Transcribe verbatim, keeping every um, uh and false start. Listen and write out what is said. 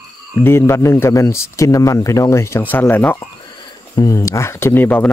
ดินบัดนึงก็แม่นกินน้ำมันพี่น้องเอ้ยจังซั่นแหละเนาะ อืมอ่ะคลิปนี้บ่าว